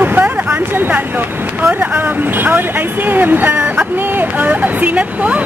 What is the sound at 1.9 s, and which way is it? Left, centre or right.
Speech, right.